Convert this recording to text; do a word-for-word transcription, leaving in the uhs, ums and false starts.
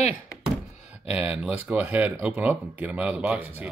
And let's go ahead and open up and get them out of the box and see.